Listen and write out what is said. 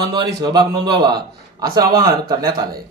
बांधवांनी सहभाग नोंदवावा असं आवाहन करण्यात आलंय.